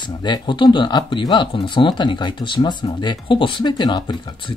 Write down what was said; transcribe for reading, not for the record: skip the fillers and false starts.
ので、ほとんどのアプリはこのその他に該当しますので、ほぼ全てのアプリから通